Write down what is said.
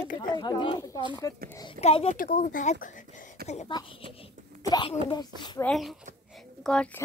Guys, I have to go back. My grandmother's friend got.